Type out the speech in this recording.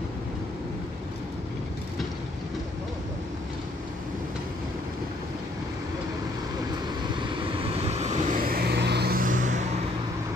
(no speech)